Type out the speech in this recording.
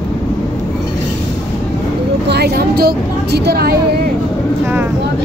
तो गाइस, हम जो जिधर आए हैं। हाँ।